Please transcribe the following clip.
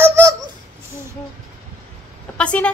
पसीना।